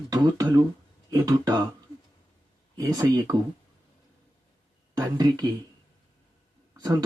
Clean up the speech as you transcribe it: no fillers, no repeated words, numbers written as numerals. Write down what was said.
దూతలు ఎదుట యేసయ్యకు తండ్రికి.